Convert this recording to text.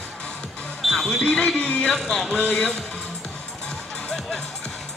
หาพื้นที่ได้ดีครับบอกเลยครับ